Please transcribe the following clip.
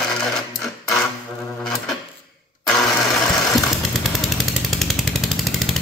(no speech)